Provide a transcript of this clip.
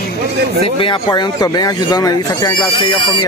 Sempre bem apoiando também, ajudando aí. Só tenho a agradecer aí a família.